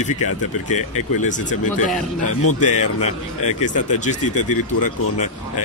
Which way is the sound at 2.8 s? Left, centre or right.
Left.